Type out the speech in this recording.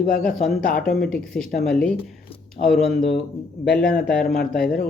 ಇವಾಗ ಸ್ವಂತ ಆಟೋಮೆಟಿಕ್ ಸಿಸ್ಟಮಲ್ಲಿ ಅವರೊಂದು ಬೆಲ್ಲನ ತಯಾರು ಮಾಡ್ತಾ ಇದ್ದಾರೆ.